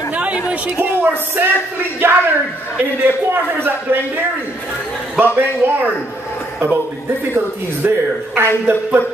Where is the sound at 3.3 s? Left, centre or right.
Right.